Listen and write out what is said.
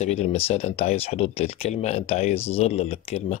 سبيل المثال أنت عايز حدود للكلمة، أنت عايز ظل للكلمة.